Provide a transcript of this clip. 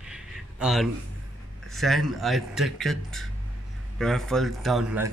And then I take it I fall down like.